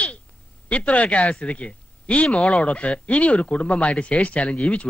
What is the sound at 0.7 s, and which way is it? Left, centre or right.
Speech, left.